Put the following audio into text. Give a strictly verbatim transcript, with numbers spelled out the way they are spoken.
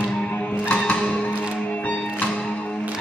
(no speech)